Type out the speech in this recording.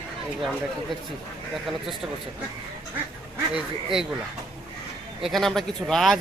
এই যে আমরা একটু দেখছি, দেখানোর চেষ্টা করছি আপনাদের। এই যে এইগুলা, এখানে আমরা কিছু রাজ।